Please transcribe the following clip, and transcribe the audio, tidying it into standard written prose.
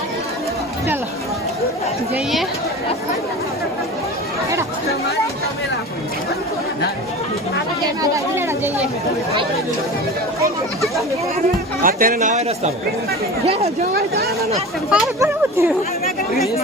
ચલો જઈએ. હેડો. જય માતાજી, હેડો જઈએ. અત્યારે ના આવે રસ્તામાં. હેડો, જોવાય તો. હારું, પણ હું થયું?